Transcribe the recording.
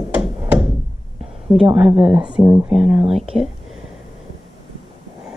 We don't have a ceiling fan or light kit.